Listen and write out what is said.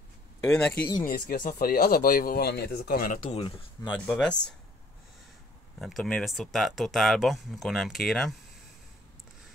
Ő neki így néz ki a Safari. Az a baj, hogy valamiért ez a kamera túl nagyba vesz. Nem tudom, miért vesz totálba, mikor nem kérem.